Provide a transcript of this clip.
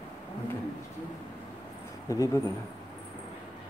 Okay. Ve bû.